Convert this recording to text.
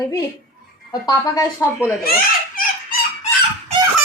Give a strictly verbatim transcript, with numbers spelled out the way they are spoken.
দেখবি, ওর পাপাকে সব বলে দেবো।